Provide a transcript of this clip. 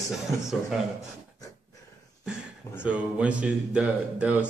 Subhanallah. So when she that was.